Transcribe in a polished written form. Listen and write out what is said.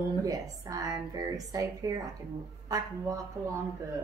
Yes, I'm very safe here. I can walk along the